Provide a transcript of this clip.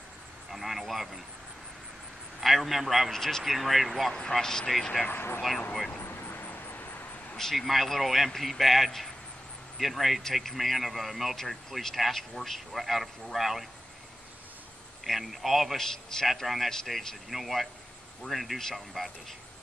On 9/11. I remember I was just getting ready to walk across the stage down at Fort Leonard Wood, received my little MP badge, getting ready to take command of a military police task force out of Fort Riley. And all of us sat there on that stage and said, you know what, we're going to do something about this.